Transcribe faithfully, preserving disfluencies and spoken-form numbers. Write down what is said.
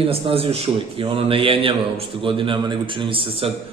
Na snazi još uvek i ono ne jenjava uopšte godinama, nego čini mi se sad.